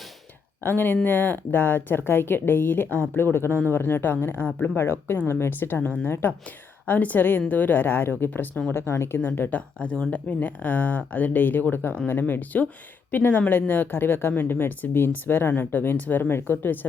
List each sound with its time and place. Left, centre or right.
0.6 s speech: left